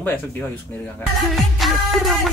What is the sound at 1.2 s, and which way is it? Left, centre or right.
Music, centre.